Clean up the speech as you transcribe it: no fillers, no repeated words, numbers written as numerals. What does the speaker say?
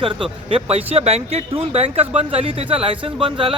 करतो. हे पैसे बँकेत ठेवून बँकच बंद झाली, त्याचा लायसन्स बंद झाला.